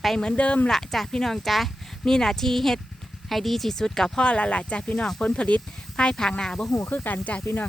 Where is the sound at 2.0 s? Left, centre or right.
Centre.